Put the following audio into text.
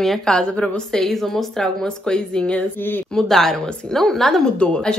Minha casa pra vocês, vou mostrar algumas coisinhas que mudaram, assim. Não, nada mudou. A